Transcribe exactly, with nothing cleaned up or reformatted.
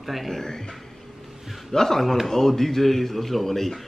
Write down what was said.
Thing. Y'all sound like one of the old D Js. You know, when they.